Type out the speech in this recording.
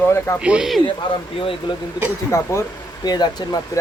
কাপড়, আরাম প্রিয়, এগুলো কিন্তু কুচি কাপড় পেয়ে যাচ্ছেন মাত্র।